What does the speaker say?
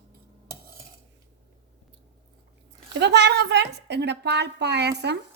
இப்போ பாருங்க ஃப்ரெண்ட்ஸ், எங்களோட பால் பாயாசம்.